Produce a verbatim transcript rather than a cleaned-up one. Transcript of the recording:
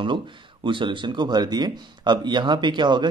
हम लोग उस सोल्यूशन को भर दिए। अब यहाँ पे क्या होगा।